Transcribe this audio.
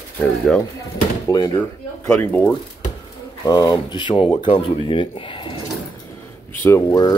There we go. Blender, cutting board. Just showing what comes with the unit. Your silverware.